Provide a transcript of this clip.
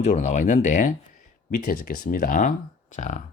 적으로 나와 있는데 밑에 적겠습니다. 자.